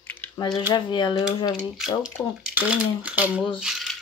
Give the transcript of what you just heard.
Mas eu já vi ela, eu já vi até o container famoso.